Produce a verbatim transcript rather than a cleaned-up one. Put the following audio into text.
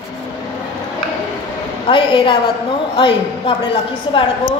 ઐ એરાવતનો ઐ. તો આપણે લખીશું બાળકો.